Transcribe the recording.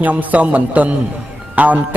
ខ្ញុំសូមបន្ទន់អោន។